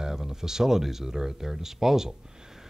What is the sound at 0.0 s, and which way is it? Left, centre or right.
Speech, centre.